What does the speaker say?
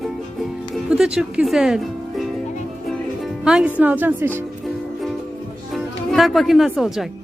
Bu da çok güzel. Hangisini alacaksın seç. Tak bakayım nasıl olacak.